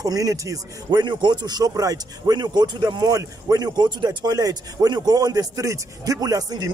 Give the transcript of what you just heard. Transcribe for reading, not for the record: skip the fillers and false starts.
Communities, when you go to ShopRite, when you go to the mall, when you go to the toilet, when you go on the street, people are singing.